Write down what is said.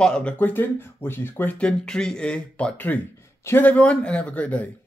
Part of the question, which is question 3A part 3. Cheers everyone and have a great day.